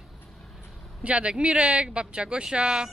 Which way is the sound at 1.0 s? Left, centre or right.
Right.